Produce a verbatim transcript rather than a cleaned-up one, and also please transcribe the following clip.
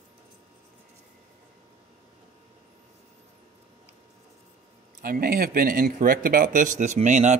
I may have been incorrect about this. This may not